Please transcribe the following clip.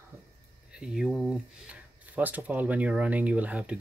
You first of all, when you're running, you will have to